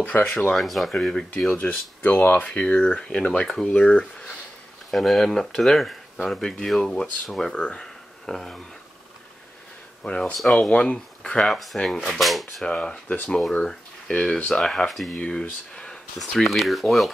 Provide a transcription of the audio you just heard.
Pressure line's not going to be a big deal. Just go off here into my cooler and then up to there. Not a big deal whatsoever. What else? Oh, one crap thing about this motor is I have to use the 3-liter oil.